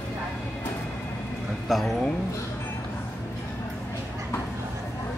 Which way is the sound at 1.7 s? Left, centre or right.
Centre.